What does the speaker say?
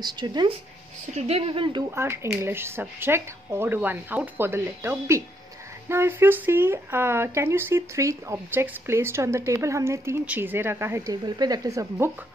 Students, so today we will do our English subject odd one out for the letter B. Now if you see, can you see three objects placed on the table? हमने तीन चीज़ें रखा है table पे, that is a book,